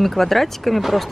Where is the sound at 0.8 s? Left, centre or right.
Centre.